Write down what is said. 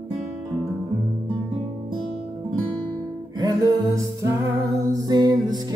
And the stars in the sky.